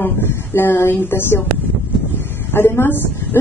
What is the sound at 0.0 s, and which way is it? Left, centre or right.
A woman's voice, left.